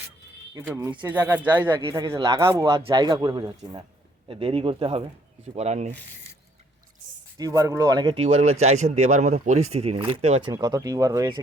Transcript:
কিন্তু মিশে জায়গার যাই যাক, এটাকে যে লাগাবো আর জায়গা করে খুঁজে পাচ্ছি না, দেরি করতে হবে, কিছু করার নেই। টিউবারগুলো অনেকে টিউবারগুলো চাইছেন, দেবার মতো পরিস্থিতি নেই। দেখতে পাচ্ছেন কত টিউবার রয়েছে।